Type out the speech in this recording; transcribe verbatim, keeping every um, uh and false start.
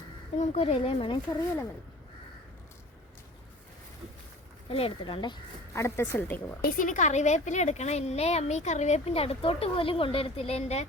ഇനി നമുക്കൊരു ഇലയും വേണം, ചെറിയ ഇല മതി. ഇല എടുത്തിട്ടുണ്ടേ. അടുത്ത സ്ഥലത്തേക്ക് പോകാം. ഇനി കറിവേപ്പില എടുക്കണം. എന്നെ അമ്മ ഈ കറിവേപ്പിന്റെ അടുത്തോട്ട് പോലും കൊണ്ടുവരത്തില്ല. എന്റെ.